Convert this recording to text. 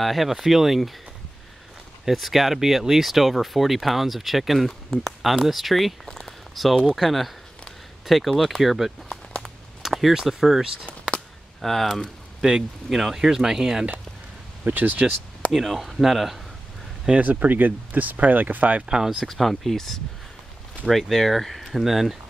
I have a feeling it's got to be at least over 40 pounds of chicken on this tree. So we'll kind of take a look here, but here's the first big, you know, here's my hand, which is just, you know, not a, it's a pretty good, this is probably like a 5 pound, 6 pound piece right there. And then